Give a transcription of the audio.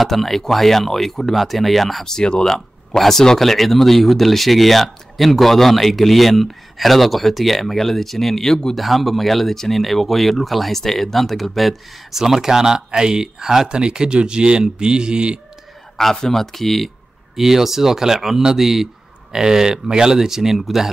Haatan ay ku hayaan oo ay ku dhibaateynayaan xabsiyadooda. Waxaa sidoo kale ciidamada Yuhuudda la sheegayaa in go'doon ay geliyeen xerada qaxootiga ee magaalada Janiin iyo guud ahaanba magaalada Janiin ee waqooyiga dhulka la haysta ee Daanta Galbeed, islamarkaana ay haatani ka joojiyeen biyihii, caafimaadkii iyo sidoo kale cunnadii ee magaalada Janiin gudaha.